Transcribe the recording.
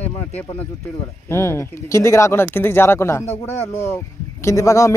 మన టేప్ అన్న చుట్టూ కూడా కిందికి రాకుండా, కిందికి జారకుండా. కింద కూడా కింది భాగం.